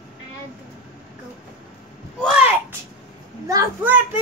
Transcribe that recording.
And go. What? The flip.